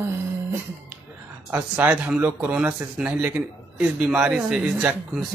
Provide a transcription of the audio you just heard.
और शायद हम लोग कोरोना से नहीं, लेकिन इस बीमारी से, इस जख्म से।